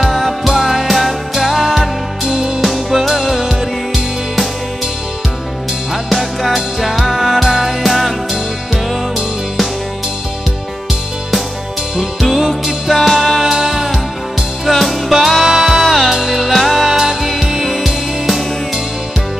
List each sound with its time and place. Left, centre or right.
0.0 s music: centre
1.8 s music: centre
2.6 s music: centre
6.0 s music: centre
12.2 s music: centre
13.5 s music: centre
14.7 s music: centre
15.4 s music: centre